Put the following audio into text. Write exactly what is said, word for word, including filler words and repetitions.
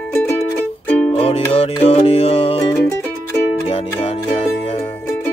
Odi, odi, odi, oh. Yada, yada, yada, yada.